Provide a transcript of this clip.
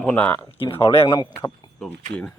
หัวหน้ากินข้าวแลงนำครับ ต้มจีน